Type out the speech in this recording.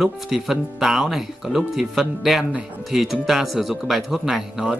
Lúc thì phân táo này, có lúc thì phân đen này, thì chúng ta sử dụng cái bài thuốc này nó.